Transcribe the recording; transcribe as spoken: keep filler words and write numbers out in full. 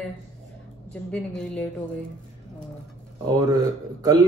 Gym भी नहीं गई, लेट हो गई। और, और कल।